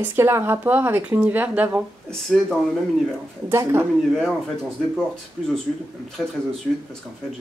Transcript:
Est-ce qu'elle a un rapport avec l'univers d'avant? C'est dans le même univers en fait. C'est le même univers, en fait, on se déporte plus au sud, même très très au sud, parce qu'en fait